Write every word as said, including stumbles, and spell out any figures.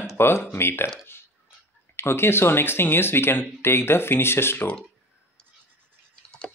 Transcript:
Per meter. Okay, so next thing is we can take the finishes load.